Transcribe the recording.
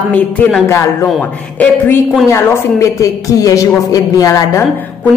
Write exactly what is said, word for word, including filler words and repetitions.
Mete nan galon. Epi, kounya lò fin mete kiyè jiwòf edmi an ladan.